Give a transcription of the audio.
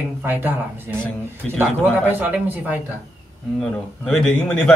Sing faedah lah mestine. Sing Sing video tak gawa kabeh soalnya mesti faedah. Ngono. Tapi dia ini muni.